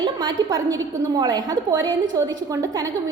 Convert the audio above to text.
എല്ലാം മാറ്റി പറഞ്ഞിരിക്കുന്നു മോളെ, അത് പോരെയെന്ന് ചോദിച്ചുകൊണ്ട് കനകം.